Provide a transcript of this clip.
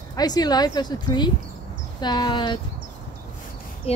I see life as a tree that.